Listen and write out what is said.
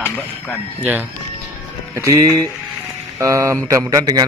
Tambak bukan. Ya. Jadi mudah-mudahan dengan